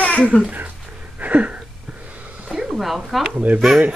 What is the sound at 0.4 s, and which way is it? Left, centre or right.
Speech, right.